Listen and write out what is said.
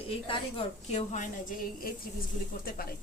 এই কারিগর কেউ হয় না যে এই থ্রি পিসগুলি করতে পারে।